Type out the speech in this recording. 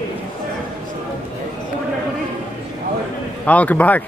I'll come back.